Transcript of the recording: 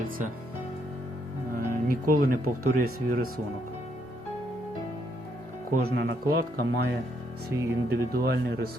Ніколи не повторює свій рисунок. Кожна накладка має свій індивідуальний рисунок.